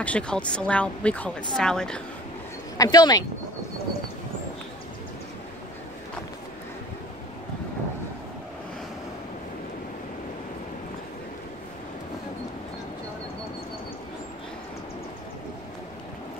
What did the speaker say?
Actually called salal, but we call it salad. I'm filming.